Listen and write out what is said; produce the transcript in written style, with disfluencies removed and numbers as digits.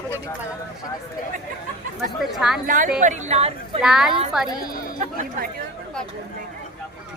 मस्त छान दिसते. लाल परी.